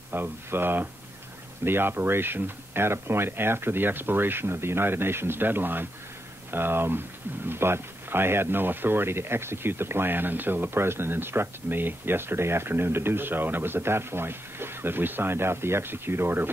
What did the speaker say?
Of the operation at a point after the expiration of the United Nations deadline, but I had no authority to execute the plan until the President instructed me yesterday afternoon to do so, and it was at that point that we signed out the execute order.